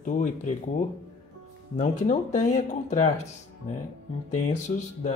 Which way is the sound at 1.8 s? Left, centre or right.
Centre.